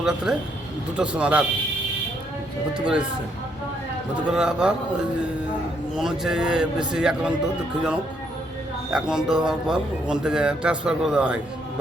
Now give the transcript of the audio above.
রাত্রে 2টার সময় রাত ভর্তি করে এসছে। ভর্তি করার পর ওই মনে হচ্ছে বেশি আক্রান্ত, দুঃখজনক আক্রান্ত হওয়ার পর ওখান থেকে ট্রান্সফার করে দেওয়া হয়।